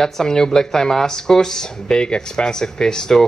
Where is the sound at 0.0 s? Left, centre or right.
Centre.